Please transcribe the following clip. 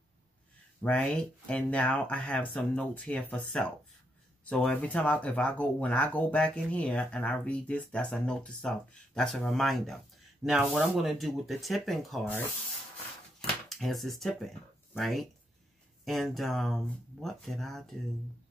Right? And now I have some notes here for self. So every time when I go back in here and I read this, that's a note to self. That's a reminder. Now, what I'm going to do with the tipping card, here's this tipping, right? And what did I do?